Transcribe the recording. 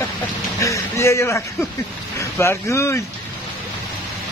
Iya, bagus. Bagus.